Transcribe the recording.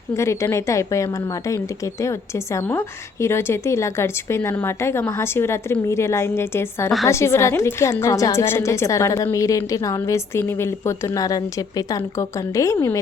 ఇంకా రిటర్న్ అయితే అయిపోయామన్నమాట. ఇంటికైతే వచ్చేసాము. ఈరోజు అయితే ఇలా గడిచిపోయింది అనమాట. ఇక మహాశివరాత్రి మీరు ఎలా ఎంజాయ్ చేస్తారు? మహాశివరాత్రికి అందరు జాగారం చేస్తారు కదా, మీరేంటి నాన్ వెజ్ తిని వెళ్ళిపోతున్నారని చెప్పి అయితే అనుకోకండి. మేము.